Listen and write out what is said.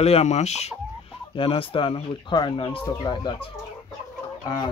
Mash, you understand, with corn and stuff like that.